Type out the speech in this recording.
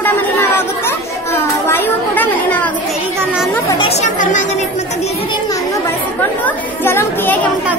ಮಲಿನವಾಗುತ್ತೆ, ವಾಯು ಕೂಡ ಮಲಿನವಾಗುತ್ತೆ. ಈಗ ನಾನು ಪೊಟ್ಯಾಷಿಯಂ ಪರ್ಮಾಂಗನೇಟ್ ಮತ್ತು ಗ್ಲಿಸರಿನ್ ಅನ್ನು ಬಳಸಿಕೊಂಡು ಜ್ವಾಲಾಮುಖಿ ಹೇಗೆ ಉಂಟಾಗುತ್ತೆ.